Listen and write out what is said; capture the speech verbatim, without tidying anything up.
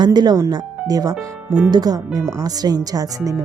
ఇబ్బందిలో ఉన్న దేవా, ముందుగా మేము ఆశ్రయించాల్సింది.